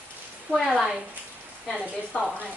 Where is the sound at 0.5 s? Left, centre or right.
Centre.